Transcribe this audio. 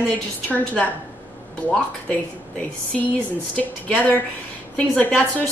They just turn to that block. They seize and stick together, things like that. So there's